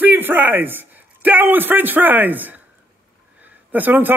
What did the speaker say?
Fries! Down with French fries! That's what I'm talking.